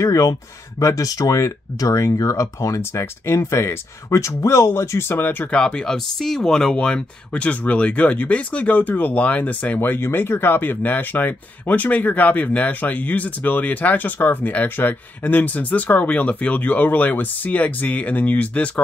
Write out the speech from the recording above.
Material, but destroy it during your opponent's next end phase, which will let you summon out your copy of C101, which is really good. You basically go through the line the same way. You make your copy of Nash Knight. Once you make your copy of Nash Knight, you use its ability, attach this card from the extract, and then since this card will be on the field, you overlay it with CXZ and then use this card.